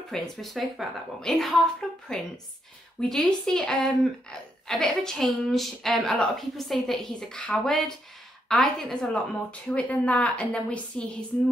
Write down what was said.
Prince, we spoke about that one. In Halfblood Prince, we do see a bit of a change. A lot of people say that he's a coward. I think there's a lot more to it than that. And then we see his